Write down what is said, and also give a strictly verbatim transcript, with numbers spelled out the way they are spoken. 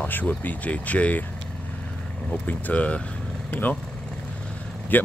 Joshua B J J. I'm hoping to, you know, get